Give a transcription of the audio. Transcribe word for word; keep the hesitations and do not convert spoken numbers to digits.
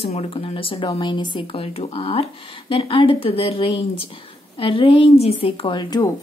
കൊടുക്കുന്നുണ്ട്. So domain is equal to R. Then അടുത്തത് range. Range is equal to.